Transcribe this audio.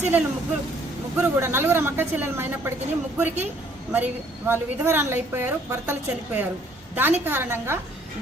చెల్లెలు ముగ్గురు కూడా నలుగురు అక్క చెల్లెలు అయినప్పటికీ ముగ్గురికి మరి వాళ్ళు విధవరాలు అయిపోయారు, భర్తలు చనిపోయారు. దాని కారణంగా